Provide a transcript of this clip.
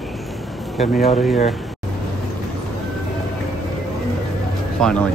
Get me out of here. Finally.